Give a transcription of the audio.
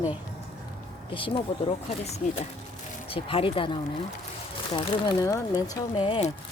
네, 이렇게 심어 보도록 하겠습니다. 제 발이 다 나오네요. 자, 그러면은 맨 처음에